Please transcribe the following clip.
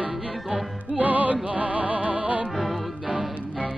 ぞ我が胸に。